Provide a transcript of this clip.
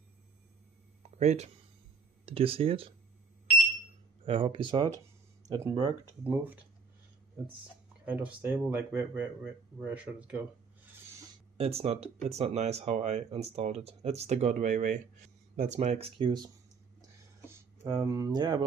Great. Did you see it? I hope you saw it. It worked, it moved. It's kind of stable. Like where should it go? It's not nice how I installed it. It's the Godway way. That's my excuse. Yeah, I will.